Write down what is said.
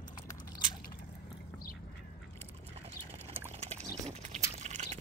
(no speech)